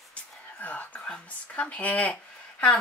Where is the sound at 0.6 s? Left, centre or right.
Left.